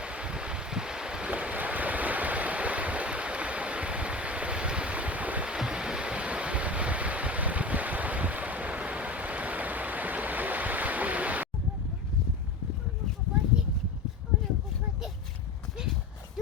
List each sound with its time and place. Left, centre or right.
0.0 s wind: centre
5.5 s waves: centre